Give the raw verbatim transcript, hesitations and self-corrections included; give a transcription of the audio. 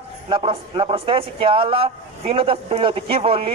να, προσ... να προσθέσει και άλλα, δίνοντας την τελειωτική βολή.